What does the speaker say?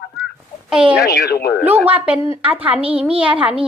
เอ ยังอยู่ทุกมื้อ ลุงว่าเป็นอาถรรพ์อีมีอาถรรพ์อี